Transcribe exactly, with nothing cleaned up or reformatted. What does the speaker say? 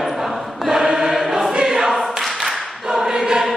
Buenos días. Добрий день.